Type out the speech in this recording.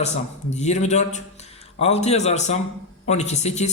Yazarsam 24, 6 yazarsam 12, 8.